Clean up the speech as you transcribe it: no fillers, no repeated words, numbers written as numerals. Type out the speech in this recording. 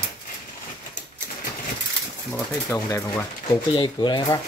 Mà có thấy trồn đẹp không qua. Cột cái dây cửa đây phát.